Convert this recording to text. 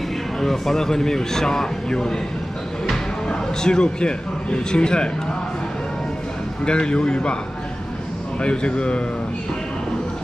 这个滑蛋河里面有虾，有鸡肉片，有青菜，应该是鱿鱼吧，还有这个。